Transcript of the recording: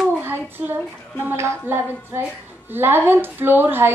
ஹைட்ஸில் நம்மலாம் 11th, right? 11th floor.